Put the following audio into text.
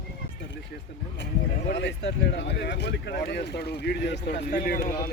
చేస్తాడు, వీడు చేస్తాడు, ఈ లీడర్.